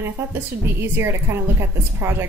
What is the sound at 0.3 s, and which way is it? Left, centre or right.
Speech, right.